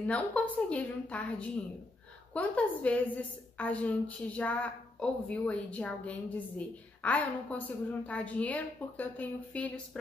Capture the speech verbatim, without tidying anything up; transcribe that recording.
Não conseguir juntar dinheiro. Quantas vezes a gente já ouviu aí de alguém dizer: ah, eu não consigo juntar dinheiro porque eu tenho filhos para